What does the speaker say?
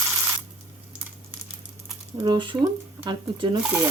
রসুন আর কুচনো পেঁয়াজ।